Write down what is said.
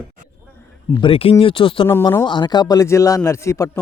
Breaking news చూస్తున్నాం మనం. అనకాపల్లి జిల్లా నర్సీపట్నం.